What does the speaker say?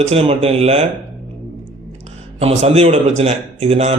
பிரச்சனை மட்டும் இல்லை, நம்ம சந்தையோட பிரச்சனை இது. நான்.